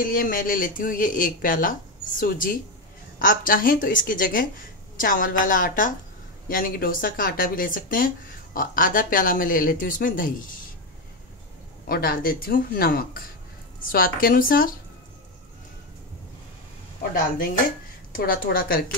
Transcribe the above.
के लिए मैं ले लेती हूँ ये एक प्याला सूजी। आप चाहें तो इसकी जगह चावल वाला आटा यानी कि डोसा का आटा भी ले सकते हैं। और आधा प्याला मैं ले लेती हूँ इसमें दही और डाल देती हूँ नमक स्वाद के अनुसार और डाल देंगे थोड़ा थोड़ा करके।